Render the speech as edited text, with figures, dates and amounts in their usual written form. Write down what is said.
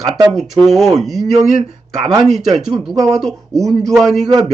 갖다 붙여. 인영인 가만히 있잖아요. 지금 누가 와도 온주완이가.